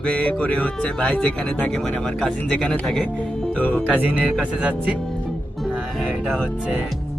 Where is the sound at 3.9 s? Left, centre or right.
Centre.